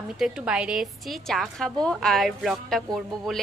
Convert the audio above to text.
আমি তো একটু বাইরে এসেছি, চা খাবো আর ব্লগটা করব বলে।